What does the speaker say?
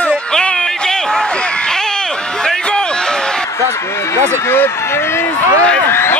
Oh, there you go! Oh, there you go! Cross it. Good. There it is.